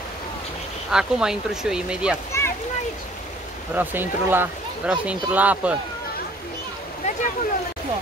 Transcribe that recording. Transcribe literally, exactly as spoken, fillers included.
Acum intru și eu imediat. Vreau să intru la, vreau să intru la apă. Merge acolo.